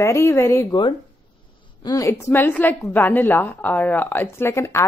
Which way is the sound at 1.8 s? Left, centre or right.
Left.